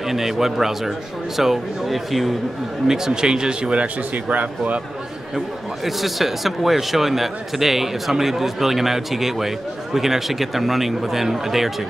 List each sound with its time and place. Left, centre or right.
0.0 s speech: centre
3.1 s speech: centre
3.8 s speech: right
5.9 s a man's voice: centre